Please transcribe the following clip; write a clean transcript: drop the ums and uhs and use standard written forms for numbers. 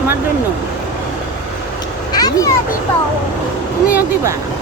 তোমার জন্য। আমিও দিব। তুমিও দিবা।